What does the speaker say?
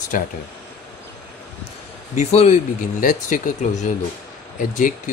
Started. Before we begin, let's take a closer look at jq